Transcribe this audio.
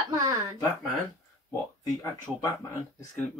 Batman. Batman? What, the actual Batman? Is going to,